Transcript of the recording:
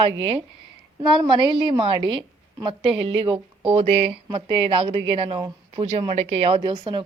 ಹಾಗೆ ನಾನು ಮನೆಯಲ್ಲಿ ಮಾಡಿ ಮತ್ತೆ ಎಲ್ಲಿಗೆ ಹೋದೆ, ಮತ್ತು ನಾಗರಿಗೆ ನಾನು ಪೂಜೆ ಮಾಡೋಕ್ಕೆ ಯಾವ ದೇವಸ್ಥಾನಕ್ಕೆ.